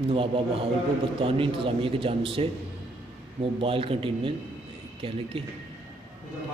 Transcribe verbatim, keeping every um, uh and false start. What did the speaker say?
नवाब बहावलपुर बरतानवी इंतज़ामिया की जानिब से मोबाइल कंटीन में कह लें कि।